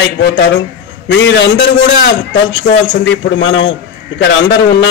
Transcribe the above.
పోతారు. మీరందరూ కూడా తలుచుకోవాల్సింది ఇప్పుడు మనం ఇక్కడ అందరూ ఉన్నాం.